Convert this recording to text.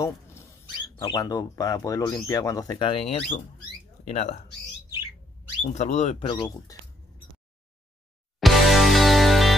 Para poderlo limpiar cuando se caguen eso. Y nada, un saludo y espero que os guste.